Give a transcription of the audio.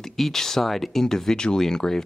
Each side individually engraved.